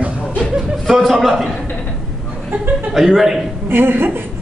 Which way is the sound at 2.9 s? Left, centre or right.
Centre.